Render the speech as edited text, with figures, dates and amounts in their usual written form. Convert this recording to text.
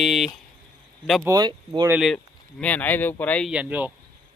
Dabhoi Bodeli main highway ઉપર આવી ગયા ને જો.